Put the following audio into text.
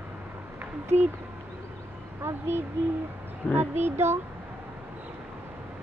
Avido.